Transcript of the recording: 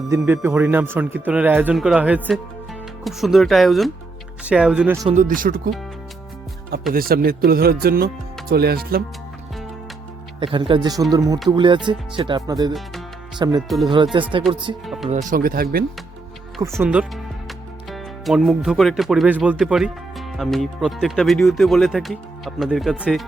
দিনব্যাপী হরিনাম সংকীর্তনের আয়োজন করা হয়েছে। খুব সুন্দর একটা আয়োজন। সে আয়োজনের সুন্দর দৃশ্যটুকু আপনাদের সামনে তুলে ধরার জন্য চলে আসলাম। এখানকার যে সুন্দর মুহূর্তগুলি আছে সেটা আপনাদের সামনে তুলে ধরার চেষ্টা করছি, আপনারা সঙ্গে থাকবেন। খুব সুন্দর মনমুগ্ধকর একটা পরিবেশ বলতে পারি। আমি প্রত্যেকটা ভিডিওতে বলে থাকি আপনাদের কাছে।